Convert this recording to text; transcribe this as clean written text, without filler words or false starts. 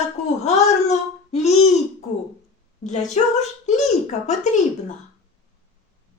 Таку гарну лійку. Для чого ж лійка потрібна?